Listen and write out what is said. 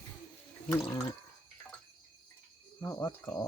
Hmuv ortv. Hmuv ortv.